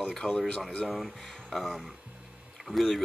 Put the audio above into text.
All the colors on his own. Really,